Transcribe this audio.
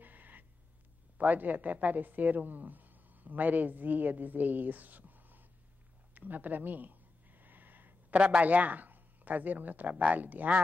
Pode até parecer uma heresia dizer isso, mas para mim, trabalhar, fazer o meu trabalho de